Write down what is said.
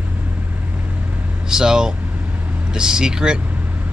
So, the secret